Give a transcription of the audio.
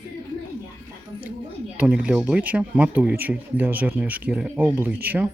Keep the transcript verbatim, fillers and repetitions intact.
Тонік для обличчя, матуючий для жирної шкіри обличчя.